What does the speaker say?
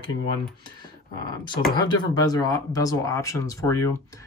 One. So they'll have different bezel options for you.